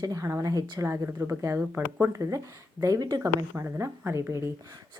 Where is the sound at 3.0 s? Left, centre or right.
Right.